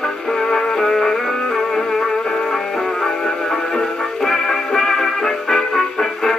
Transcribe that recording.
(no speech)